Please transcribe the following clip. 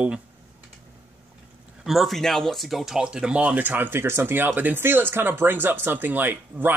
Murphy now wants to go talk to the mom to try and figure something out. But then Felix kind of brings up something like, right,